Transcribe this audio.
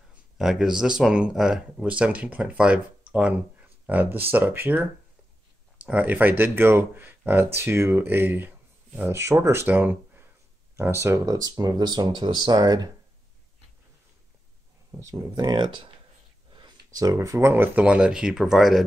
Because this one was 17.5 on this setup here. If I did go to a shorter stone, so let's move this one to the side. Let's move that. So if we went with the one that he provided,